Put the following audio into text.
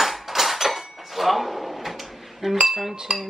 as well. I'm just going to